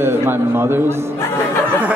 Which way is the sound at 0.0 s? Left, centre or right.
Right.